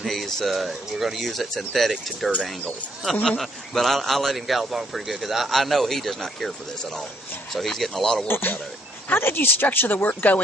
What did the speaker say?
We're going to use it synthetic to dirt angle. But I let him gallop along pretty good because I know he does not care for this at all. So he's getting a lot of work out of it. How did you structure the work going?